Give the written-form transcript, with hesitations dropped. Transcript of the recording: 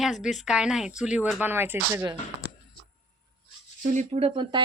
Gas बीस काय नाही, चुलीवर बनवायचंय सगळं. चुली पुढं पण.